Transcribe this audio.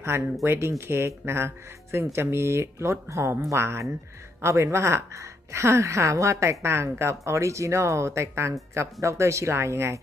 พันธุ์ Wedding Cake นะคะซึ่งจะมีรสหอมหวาน เอาเป็นว่าถ้าถามว่าแตกต่างกับ original แตกต่างกับดรชิลายังไง